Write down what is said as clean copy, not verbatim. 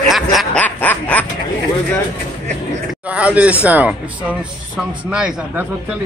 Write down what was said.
What is that? So how did it sound? It sounds nice. That's what I tell you.